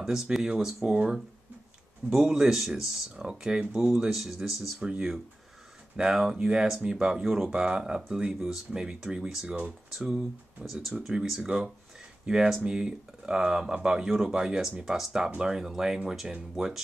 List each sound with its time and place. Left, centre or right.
0.0 s speech: centre
2.2 s speech: centre
4.7 s speech: centre
8.7 s speech: centre
10.6 s speech: centre